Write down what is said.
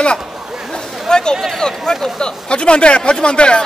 급할 거 없다, 급할 거 없다. 봐주면 안 돼, 봐주면 안 돼.